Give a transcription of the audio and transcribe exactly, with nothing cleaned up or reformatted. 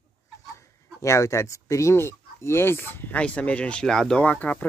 Ia uitați, primii iezi. Hai să mergem și la a doua capră.